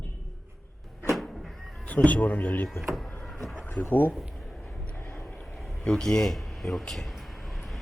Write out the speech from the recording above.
손 집어넣으면 열리고요. 그리고 여기에 이렇게.